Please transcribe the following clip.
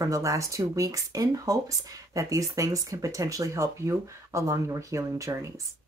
From the last 2 weeks in hopes that these things can potentially help you along your healing journeys.